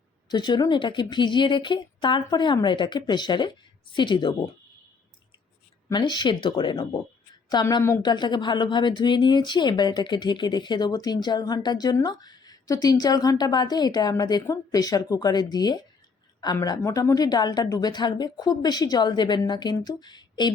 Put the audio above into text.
তো চলুন এটাকে ভিজিয়ে রেখে তারপরে আমরা এটাকে প্রেশারে সিটি দেবো, মানে সেদ্ধ করে নেবো। তো আমরা মুগ ডালটাকে ভালোভাবে ধুয়ে নিয়েছি। এবার এটাকে ঢেকে রেখে দেবো 3-4 ঘন্টার জন্য। তো 3-4 ঘন্টা বাদে এটা আমরা দেখুন প্রেশার কুকারে দিয়ে আমরা মোটামুটি ডালটা ডুবে থাকবে, খুব বেশি জল দেবেন না কিন্তু। এই।